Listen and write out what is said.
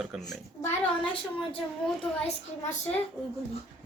দরকার নেই। বাইরে অনেক সময় যে মধু আইসক্রিম আসে ওইগুলি।